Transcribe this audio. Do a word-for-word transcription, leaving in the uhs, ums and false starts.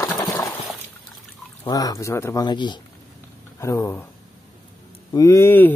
Wah, pesawat terbang lagi. Aduh. Wih.